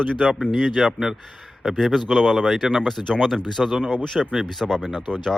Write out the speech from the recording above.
যদি আপনি নিয়ে যে আপনার ভিএফএস গ্লোবাল বা ইটালিয়ান এম্বাসি জমা দেন ভিসার জন্য, অবশ্যই আপনি ভিসা পাবেন না। তো যার